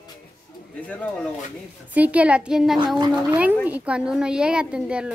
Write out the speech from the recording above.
Dice lo bonito. Sí, que lo atiendan a uno bien y cuando uno llega atenderlo.